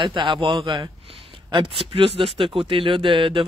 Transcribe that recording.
Avoir un petit plus de ce côté-là de